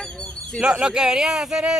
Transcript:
Lo que deberían hacer es.